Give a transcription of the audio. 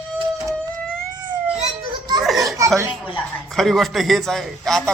खरी गोष्ट हेच आहे आता.